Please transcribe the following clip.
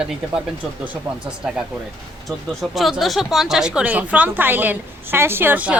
নিতে পারবেন 1450 টাকা করে। 1450 করে ফ্রম থাইল্যান্ড। হ্যাঁ, শিওর।